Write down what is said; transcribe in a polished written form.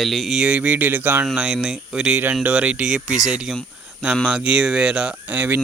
ഈ ഒരു വീഡിയോയിൽ കാണുന്ന ഇന്ന് ഒരു രണ്ട് വെറൈറ്റി ഗപ്പീസ് ആയിരിക്കും നമ്മ ഗീവ് അവേയുടെ.